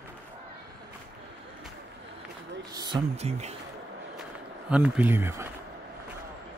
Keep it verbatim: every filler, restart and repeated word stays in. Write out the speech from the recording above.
Something unbelievable.